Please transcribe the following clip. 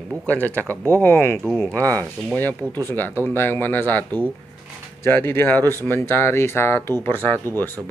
Bukan saya cakap bohong tuh, ha, semuanya putus, nggak tahu entah yang mana satu. Jadi dia harus mencari satu persatu bos.